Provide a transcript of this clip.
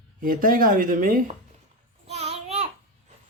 येताय गावी तुम्ही?